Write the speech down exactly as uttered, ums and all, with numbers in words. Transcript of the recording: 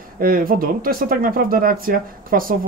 wodoru, to jest to tak naprawdę reakcja kwasowo.